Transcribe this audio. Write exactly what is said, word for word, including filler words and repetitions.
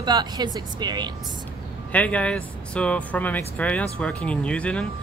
About his experience. Hey guys, so from my experience working in New Zealand,